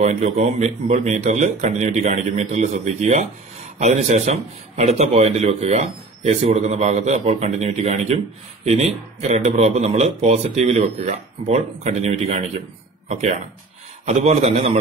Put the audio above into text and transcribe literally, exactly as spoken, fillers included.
പോയിന്റിൽ വെക്കുമ്പോൾ മീറ്ററിൽ കണ്ടിന്യൂറ്റി കാണിക്കും. മീറ്ററിൽ ശ്രദ്ധിക്കുക. അതിനുശേഷം അടുത്ത പോയിന്റിൽ വെക്കുക, എ സി കൊടുക്കുന്ന ഭാഗത്ത്, അപ്പോൾ കണ്ടിന്യൂറ്റി കാണിക്കും. ഇനി റെഡ് പ്രോബ് നമ്മൾ പോസിറ്റീവിൽ വെക്കുക, അപ്പോൾ കണ്ടിന്യൂറ്റി കാണിക്കും. ഓക്കെയാണ്. അതുപോലെ തന്നെ നമ്മൾ.